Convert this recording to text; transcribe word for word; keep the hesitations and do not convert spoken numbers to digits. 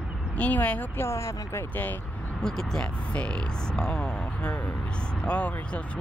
Anyway, I hope y'all are having a great day. Look at that face. Oh, hers. Oh, her social.